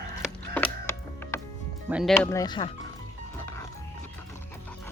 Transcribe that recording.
เหมือนเดิมเลยค่ะ